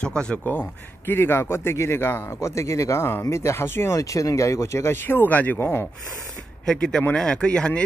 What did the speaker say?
솎았었고, 꽃대 길이가 밑에 하수형으로 치는 게 아니고 제가 세워 가지고 했기 때문에 거의 한